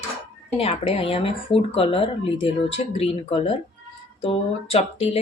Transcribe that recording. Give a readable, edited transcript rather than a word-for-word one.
અને આપણે અહીંયા મેં ફૂડ કલર લીધેલો છે, ગ્રીન કલર. તો ચપટી.